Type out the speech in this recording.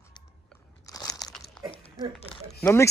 No mix.